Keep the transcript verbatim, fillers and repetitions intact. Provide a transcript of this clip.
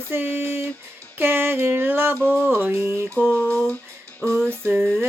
게을러 보이고 웃음.